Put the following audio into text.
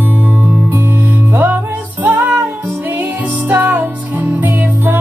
For as far as these stars can be from.